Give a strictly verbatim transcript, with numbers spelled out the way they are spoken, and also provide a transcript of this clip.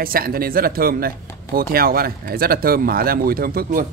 Khách sạn cho nên rất là thơm đây. Hotel bác này. Đấy, rất là thơm, mở ra mùi thơm phức luôn.